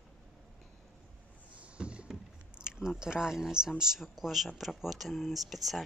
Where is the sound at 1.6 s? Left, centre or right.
Right.